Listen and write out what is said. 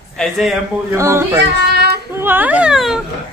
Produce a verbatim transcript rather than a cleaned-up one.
Isaiah, move, you move first. Wow!